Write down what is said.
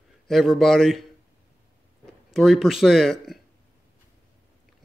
Everybody, 3%.